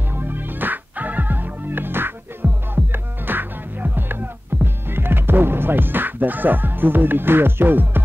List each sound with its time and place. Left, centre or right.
0.1 s music: right